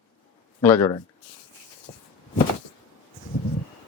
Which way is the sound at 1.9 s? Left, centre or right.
Left.